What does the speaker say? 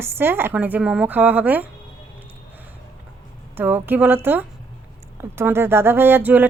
এসছে, এখন এই যে মোমো খাওয়া হবে। তো কি বলতো, তোমাদের দাদা ভাই আর জুয়েলের।